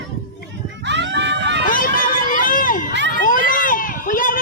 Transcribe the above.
Ay, bawal yan! Ulit! Kuya.